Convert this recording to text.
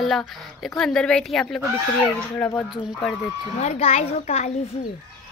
अल्लाह देखो अंदर बैठी आप लोग को दिख रही होगी, थोड़ा बहुत जूम कर देती हूँ। और गाइस वो काली सी है।